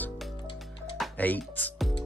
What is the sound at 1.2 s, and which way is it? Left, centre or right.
Speech, left.